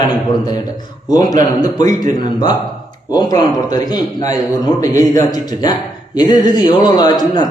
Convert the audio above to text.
Planning போடும் தலைவர்கிட்ட. Home plan வந்து போயிட்டு இருக்கு நண்பா. ஹோம் பிளான் பொறுத்த வரைக்கும் நான் இது ஒரு நோட்டில் எழுதி தான் வச்சுட்ருக்கேன். எது எதுக்கு எவ்வளோ எவ்வளோ ஆச்சுன்னு நான்.